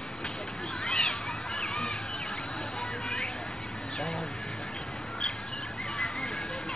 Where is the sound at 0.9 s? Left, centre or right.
Centre.